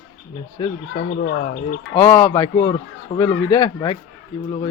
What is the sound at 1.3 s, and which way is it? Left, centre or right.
Speech, left.